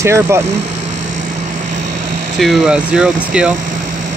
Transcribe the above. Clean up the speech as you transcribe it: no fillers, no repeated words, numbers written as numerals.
Tare button to zero the scale.